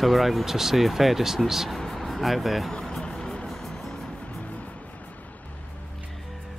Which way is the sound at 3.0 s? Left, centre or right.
Centre.